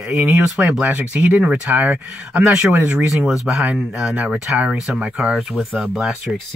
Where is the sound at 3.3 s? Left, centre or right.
Centre.